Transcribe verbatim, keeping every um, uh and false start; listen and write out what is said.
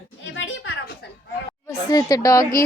बस इथे डॉगी.